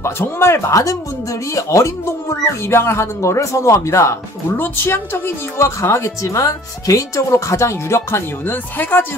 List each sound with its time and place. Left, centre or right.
0.0 s speech: left
4.6 s speech: left